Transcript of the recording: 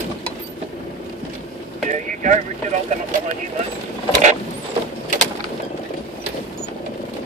Yeah, you go, Richard. I'll come up behind you, mate.